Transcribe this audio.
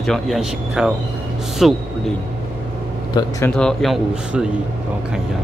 就圆形开树林的拳头用541，帮我看一下。